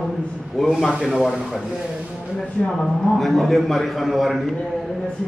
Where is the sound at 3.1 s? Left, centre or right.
Centre.